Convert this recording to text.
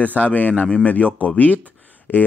Saben, a mí me dio COVID.